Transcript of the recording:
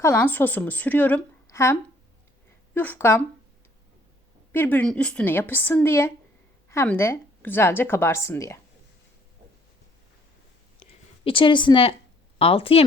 Kalan sosumu sürüyorum. Hem yufkam birbirinin üstüne yapışsın diye hem de güzelce kabarsın diye. İçerisine 6